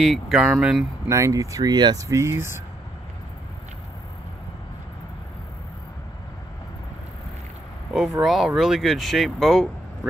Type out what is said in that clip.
Garmin 93 SVs. Overall, really good shape boat.